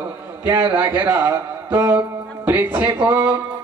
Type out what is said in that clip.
त्यहाँ राखेर त्यो वृक्षको।